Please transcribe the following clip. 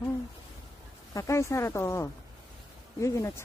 가까이 살아도 여기는.